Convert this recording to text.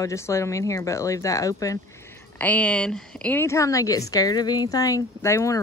I'll just let them in here, but leave that open. And anytime they get scared of anything, they want to